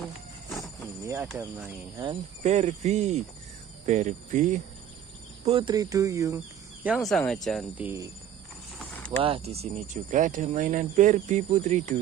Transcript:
Ini ada mainan Barbie. Barbie Putri Duyung yang sangat cantik. Wah, di sini juga ada mainan Barbie Putri Duyung.